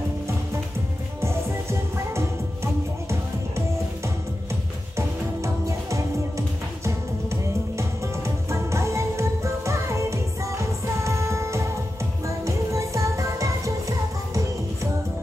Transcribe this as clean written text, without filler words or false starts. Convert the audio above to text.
Lệ rơi trên khóe mi anh khẽ gọi tên, em luôn mong nhớ em yêu hãy trở về. Bàn tay anh luôn có mãi vì sao xa, mà như ngôi sao đó đã trôi xa tan đi rồi.